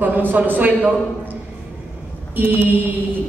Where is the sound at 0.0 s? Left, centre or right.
Right.